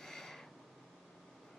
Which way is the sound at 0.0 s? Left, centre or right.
Centre.